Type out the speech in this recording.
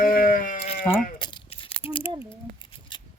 हाँ। समझल।